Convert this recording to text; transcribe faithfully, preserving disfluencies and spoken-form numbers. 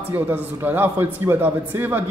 Auch das ist total nachvollziehbar. David Silva